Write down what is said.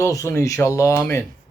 Olsun inşallah. Amin.